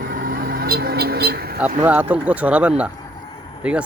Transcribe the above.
আপনারা আতঙ্ক ছড়াবেন না, ঠিক আছে?